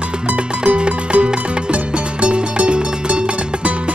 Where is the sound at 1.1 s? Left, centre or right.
Right.